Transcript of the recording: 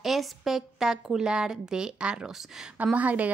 Espectacular de arroz. Vamos a agregar